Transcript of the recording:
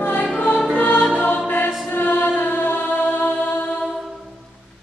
Ha incontrato per strada.